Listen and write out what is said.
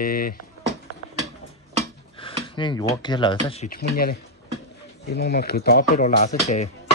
Nhưng vừa kia lời ta chỉ chúng nha đi. Cái nó mà cứ to cái đồ là sẽ chơi.